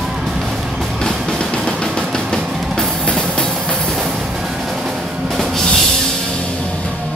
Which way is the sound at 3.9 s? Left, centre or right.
Centre.